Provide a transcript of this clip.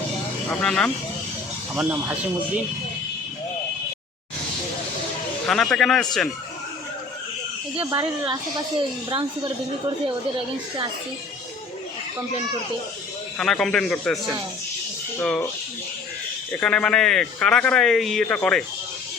আপনার নাম? আমার নাম হাসিমুদ্দিন। থানাতে কেন এসছেন? এই যে বাড়ির আশেপাশে ব্রাউন সুগার বিক্রি করছে, ওদের এগেনস্টে আসছি কমপ্লেন করতে। থানা কমপ্লেন করতে এসছেন? হ্যাঁ। তো এখানে মানে কারা কারা এই ইয়েটা করে?